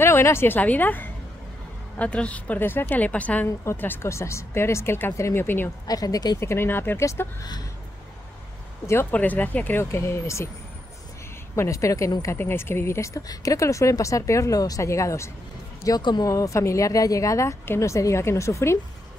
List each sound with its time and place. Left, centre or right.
0.0 s a woman's voice: left
0.6 s a woman's voice: left
2.0 s a woman's voice: centre
4.0 s speech: left
5.9 s speech: left
6.4 s speech: left
9.1 s a woman's voice: left
9.8 s speech: left
11.5 s a woman's voice: left
12.4 s speech: left
13.3 s a woman's voice: left
15.8 s speech: left
16.3 s a woman's voice: left